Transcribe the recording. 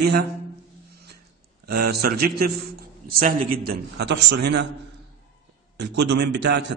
Surjective سهل جدا، هتحصر هنا ال codomain بتاعك.